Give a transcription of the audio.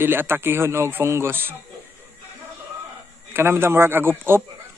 Dili atakihon og fungus. Kanang murag agup-op.